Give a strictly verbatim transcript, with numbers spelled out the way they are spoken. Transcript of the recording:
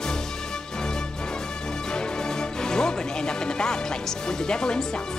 You're going to end up in the bad place with the devil himself.